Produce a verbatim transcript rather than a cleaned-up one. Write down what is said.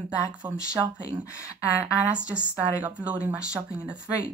Back from shopping, and Anna's just started uploading my shopping in the fridge.